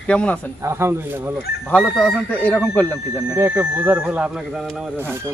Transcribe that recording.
কেমন আছেন? আলহামদুলিল্লাহ ভালো। ভালো তো আছেন, তো এরকম করলাম কি জানেন? এটা একটা বোঝার ভুল, আপনাকে জানানো আমার হয়তো।